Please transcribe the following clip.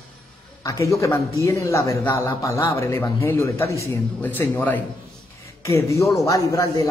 Aquellos que mantienen la verdad, la palabra, el evangelio, le está diciendo el Señor ahí, que Dios lo va a librar de la